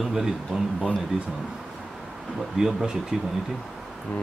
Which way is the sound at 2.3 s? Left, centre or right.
Centre.